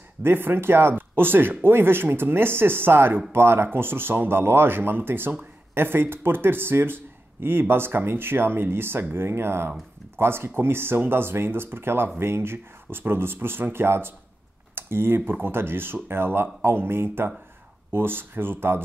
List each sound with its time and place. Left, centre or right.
0.2 s speech: right